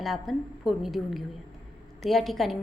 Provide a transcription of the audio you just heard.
आपण फोडणी देऊन घेऊया. तर या ठिकाणी.